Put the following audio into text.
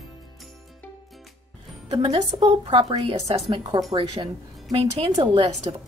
The Municipal Property Assessment Corporation maintains a list of